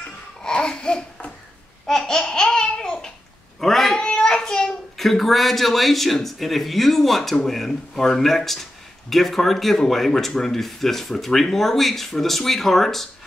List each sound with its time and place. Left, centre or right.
0.4 s babbling: centre
1.9 s laughter: centre
3.6 s speech: centre
4.0 s a child's voice: centre